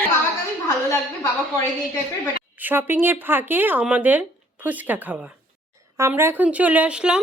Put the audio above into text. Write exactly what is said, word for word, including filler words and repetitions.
বাবাকে আমি ভালো লাগবে, বাবা করেনি এই টাইপের, বাট শপিংয়ের ফাঁকে আমাদের ফুচকা খাওয়া। আমরা এখন চলে আসলাম।